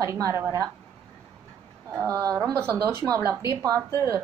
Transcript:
பரிமாற வரா. ரொம்ப சந்தோஷமாக அவளை அப்படியே பார்த்து.